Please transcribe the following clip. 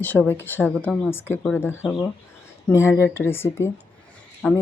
সবাইকে স্বাগতম। আজকে করে দেখাবো নেহারির একটা রেসিপি। আমি।